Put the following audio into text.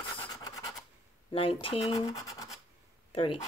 19, 38.